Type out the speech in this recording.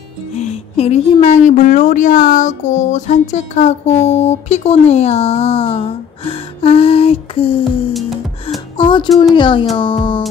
우리 희망이 물놀이하고 산책하고 피곤해요. 아이고, 졸려요.